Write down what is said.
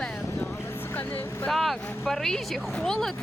Певно, але сука не Так, в Парижі холодно.